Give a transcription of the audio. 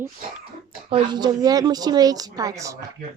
Chodź, widzowie, musimy iść spać.